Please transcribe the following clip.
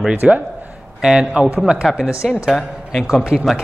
I'm ready to go. And I will put my cup in the center and complete my